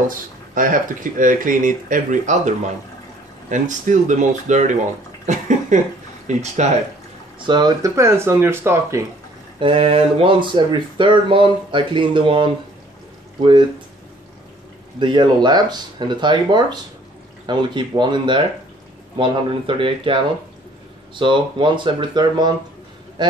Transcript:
I have to clean it every other month, and it's still the most dirty one each time. So it depends on your stocking. And once every third month I clean the one with the yellow labs and the tiger barbs. I only keep one in there, 138 gallon. So once every third month.